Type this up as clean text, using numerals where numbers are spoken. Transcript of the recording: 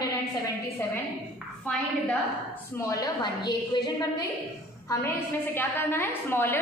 177, find the smaller one. ये equation बन गई। हमें इसमें से क्या करना है, स्मॉलर।